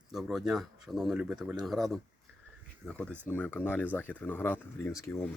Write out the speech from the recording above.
Доброго дня, шановні любителі винограду. Знаходиться на моєму каналі Захід Виноград в Рівненській області.